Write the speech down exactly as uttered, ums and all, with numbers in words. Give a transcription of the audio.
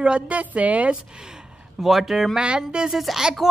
This is Waterman, this is Aqua.